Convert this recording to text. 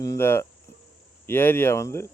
இந்த ஏரியா வந்து.